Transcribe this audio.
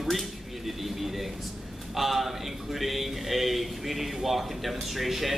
Three community meetings, including a community walk and demonstration.